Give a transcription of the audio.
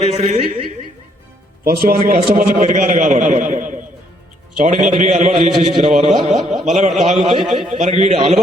చేస్తుంది? ఫస్ట్ వానికి కస్టమర్లు పెరగాలి కాబట్టి స్టార్టింగ్ లో ఫ్రీగా అలవాటు చేసేసిన తర్వాత మళ్ళీ వాడు తాగితే మనకి వీడి అలవాటు.